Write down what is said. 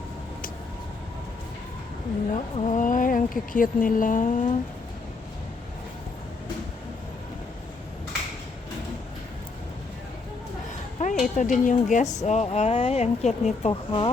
Ano, ay, ang cute nila. Ay, ito din yung guest. Oh, ay, ang cute nito ha.